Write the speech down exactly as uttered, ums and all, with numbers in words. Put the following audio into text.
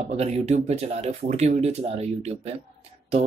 आप अगर यूट्यूब पे चला रहे हो, फोर के वीडियो चला रहे हो यूट्यूब पे, तो।